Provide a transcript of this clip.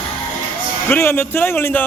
그리고 try 걸린다.